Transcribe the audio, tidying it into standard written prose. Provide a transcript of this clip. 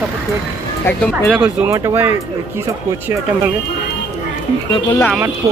একদম। এ দেখো জোম্যাটো ভাই কী সব করছে একটা সঙ্গে বললো আমার।